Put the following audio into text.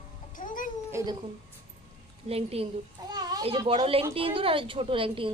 এই দেখুন লেংটি ইঁদুর, এই যে বড় লেংটি ইঁদুর আর ছোট লেংটি।